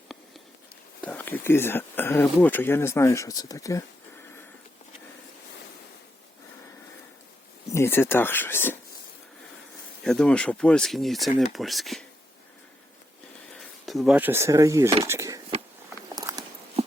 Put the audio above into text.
Так, якийсь грибочок, я не знаю, що це таке. Ні, це так щось. Я думаю, що польський, ні, це не польський. Тут бачу сироїжечки.